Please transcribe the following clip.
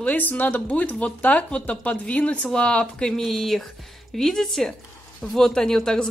Лейсу надо будет вот так вот подвинуть лапками их. Видите? Вот они вот так.